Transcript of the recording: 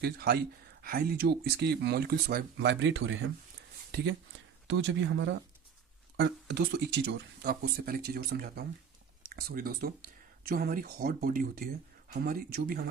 Highly जो इसके molecules vibrate हो रहे हैं, ठीक है। तो जब ये हमारा, और दोस्तों एक चीज़ और आपको उससे पहले एक चीज़ और समझाता हूँ, सॉरी दोस्तों, जो हमारी हॉट बॉडी होती है, हमारी जो भी हमारी।